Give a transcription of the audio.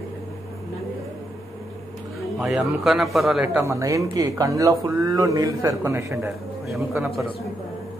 మా ఎమ్కన పర్వాలేటమ్మ 9కి కండ్ల ఫుల్ నీళ్ళు సరుకునేసిండే ఎమ్కన పర్వ.